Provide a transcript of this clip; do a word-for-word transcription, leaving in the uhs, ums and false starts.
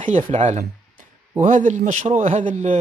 في العالم. وهذا المشروع هذا.